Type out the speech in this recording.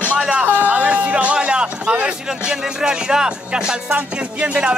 Mala, a ver si lo avala, a ver si lo entiende en realidad, que hasta el Santi entiende la